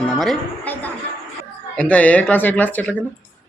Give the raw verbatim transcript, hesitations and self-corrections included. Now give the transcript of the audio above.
మరి ఎంత? ఏ క్లాస్ ఏ క్లాస్ చెట్ల కింద?